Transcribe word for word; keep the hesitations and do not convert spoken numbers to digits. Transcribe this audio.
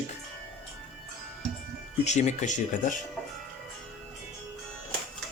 üç yemek kaşığı kadar.